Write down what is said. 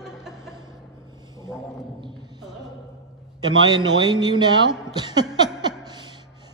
Hello? Am I annoying you now?